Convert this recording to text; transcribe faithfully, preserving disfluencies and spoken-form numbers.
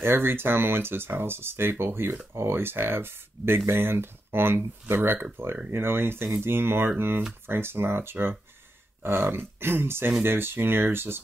Every time I went to his house, a staple, he would always have big band on the record player. You know, anything Dean Martin, Frank Sinatra, um, Sammy Davis Junior is just